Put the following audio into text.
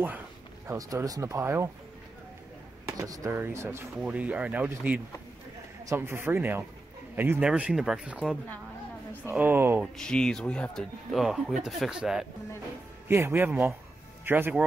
Let's throw this in the pile. So that's 30, so that's 40. All right, now we just need something for free now. And you've never seen The Breakfast Club? No, I've never seen it. Oh, jeez, we have to fix that. The movies? Yeah, we have them all. Jurassic World.